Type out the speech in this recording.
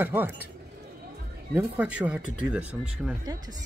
Hot. Never quite sure how to do this. I'm just gonna.